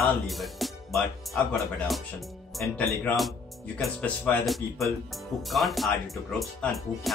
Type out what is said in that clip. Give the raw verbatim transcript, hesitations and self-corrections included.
leave it, but I've got a better option. In Telegram, you can specify the people who can't add you to groups and who can.